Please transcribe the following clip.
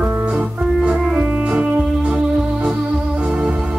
(no speech)